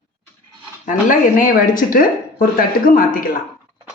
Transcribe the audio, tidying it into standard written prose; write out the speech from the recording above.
நல்லா எண்ணெயை வடிச்சிட்டு ஒரு தட்டுக்கு மாற்றிக்கலாம்.